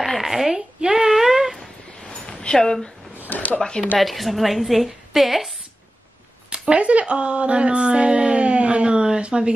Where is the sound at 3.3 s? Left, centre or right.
Left.